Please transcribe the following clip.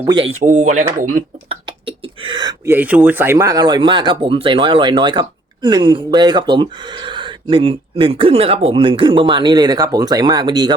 ผู้ใหญ่ชูมาแล้วครับผม ผู้ใหญ่ชูใส่มากอร่อยมากครับผมใส่น้อยอร่อยน้อยครับหนึ่งเลยครับผม หนึ่งครึ่งนะครับผมหนึ่งครึ่งประมาณนี้เลยนะครับ ผมใส่มากไม่ดีครับ